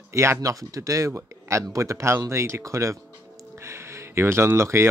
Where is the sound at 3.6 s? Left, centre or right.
Right.